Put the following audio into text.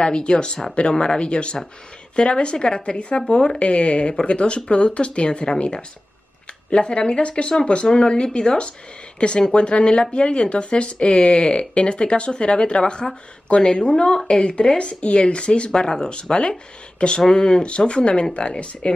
Maravillosa, pero maravillosa. CeraVe se caracteriza porque todos sus productos tienen ceramidas. ¿Las ceramidas qué son? Pues son unos lípidos que se encuentran en la piel y entonces, en este caso, CeraVe trabaja con el 1, el 3 y el 6/2, ¿vale? Que son fundamentales.